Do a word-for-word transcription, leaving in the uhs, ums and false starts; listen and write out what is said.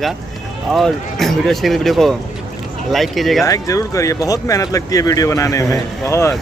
और वीडियो अच्छी लगी वीडियो को लाइक कीजिएगा। लाइक जरूर करिए, बहुत मेहनत लगती है वीडियो बनाने में, बहुत।